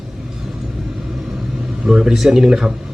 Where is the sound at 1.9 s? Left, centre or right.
Centre.